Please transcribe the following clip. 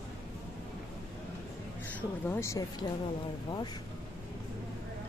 Şurada şefleralar var.